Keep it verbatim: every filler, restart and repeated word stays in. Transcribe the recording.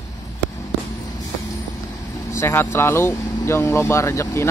Sehat selalu jeung loba rejekina.